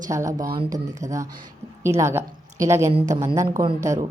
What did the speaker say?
చాలా బాగుంటుంది కదా. ఇలాగ ఎంతమంది అనుకుంటారు.